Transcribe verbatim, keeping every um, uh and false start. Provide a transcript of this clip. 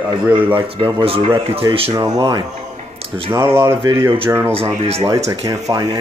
I really liked about was their reputation online. There's not a lot of video journals on these lights. I can't find